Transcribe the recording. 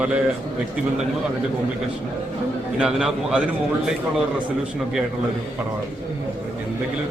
വ്യക്തിബന്ധങ്ങളും അതിന്റെ കോംപ്ലിക്കേഷനും പിന്നെ അതിന് മുകളിലേക്കുള്ള ഒരു റെസൊല്യൂഷനൊക്കെ ആയിട്ടുള്ള ഒരു പടമാണ്. എന്തെങ്കിലും.